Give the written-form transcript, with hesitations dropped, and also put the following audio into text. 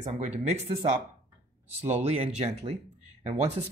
I'm going to mix this up slowly and gently, and once it's